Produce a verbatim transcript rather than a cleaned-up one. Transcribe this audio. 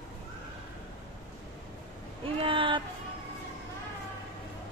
Ingat!